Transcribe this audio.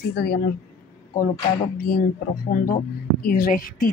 Sido, digamos, colocado bien profundo y rectito.